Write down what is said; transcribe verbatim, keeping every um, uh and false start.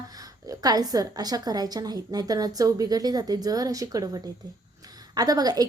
काळसर अशा करायच्या नाहीत, नाहीतर ना चव बिघडली जाते, जर अशी कडवट येते. आता बघा, एक.